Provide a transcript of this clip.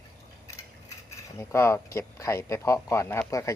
อันนี้ก็เก็บไข่ไปเพาะก่อนนะครับ เพื่อข